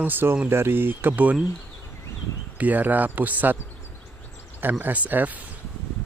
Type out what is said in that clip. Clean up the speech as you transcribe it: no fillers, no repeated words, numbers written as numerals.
Langsung dari kebun Biara Pusat MSF.